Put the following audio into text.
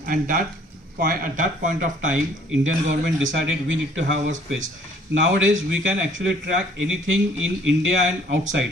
And at that point of time, Indian government decided we need to have our space. Nowadays, we can actually track anything in India and outside.